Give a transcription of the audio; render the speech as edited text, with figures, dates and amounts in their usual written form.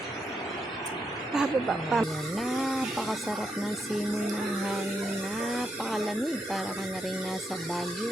Pababa pa. Ayan, napakasarap ng simoy ng hangin, napakalamig, para ka na rin nasa Baguio.